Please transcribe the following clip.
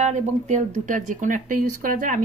এবং তেল দুটা যে কোনো একটা ইউজ করা যায়। আমি